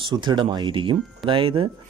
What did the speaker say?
സുദൃഢമായിരിക്കും. അതായത്